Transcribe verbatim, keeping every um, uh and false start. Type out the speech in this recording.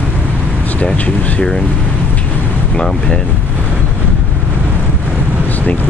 Statues here in Phnom Penh. Distinct.